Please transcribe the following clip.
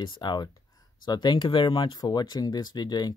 This out. So thank you very much for watching this video.